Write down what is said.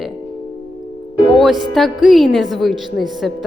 Ось такий незвичний.